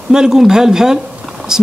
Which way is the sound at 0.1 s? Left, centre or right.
Centre.